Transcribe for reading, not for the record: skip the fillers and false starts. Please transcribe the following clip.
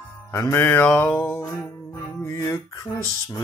And may all your Christmas.